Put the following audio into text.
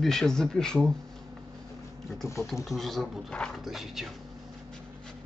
Сейчас запишу, а то потом тоже забуду. Подождите.